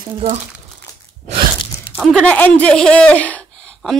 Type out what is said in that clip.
Finger. I'm gonna end it here. I'm